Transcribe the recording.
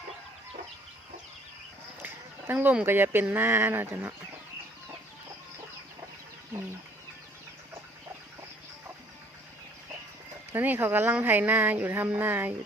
ตังลุ่มก็จะเป๋นนาเนาะเจ้าเนาะ นี่ ตอนนี้เขาก่ำลังไถนาอยู่ ทำนาอยู่